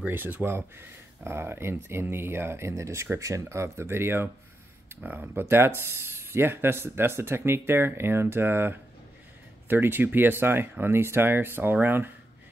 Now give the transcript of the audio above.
Grease as well in the description of the video. But that's the technique there, and 32 PSI on these tires all around.